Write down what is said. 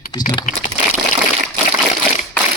ಇಷ್ಟಪಡ್ತೀನಿ.